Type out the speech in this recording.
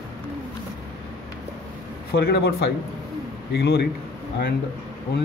Forget about 5, ignore it, and only.